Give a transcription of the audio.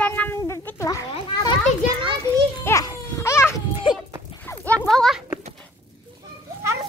6 detik lah. 1 jam lagi. Ya, ayo. Yang bawah. Harus.